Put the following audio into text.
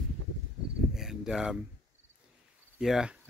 And yeah,